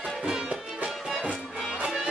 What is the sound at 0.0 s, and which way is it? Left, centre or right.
Music, centre.